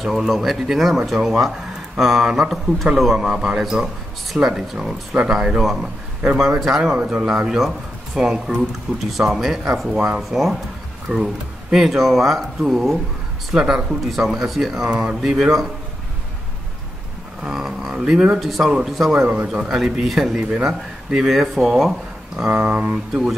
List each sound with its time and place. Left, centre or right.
0.0 s speech: centre
3.3 s speech: centre
5.1 s speech: right
5.6 s speech: centre
9.9 s speech: right
10.3 s speech: centre
17.4 s speech: centre
18.4 s speech: centre
19.2 s speech: right; by 22.5 s centre
22.5 s speech: right